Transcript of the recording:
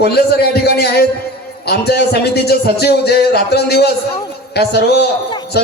Kolhe sir या ठिकाणी आहेत. आमच्या या समितीचे सचिव, जे रात्रंदिवस या सर्व.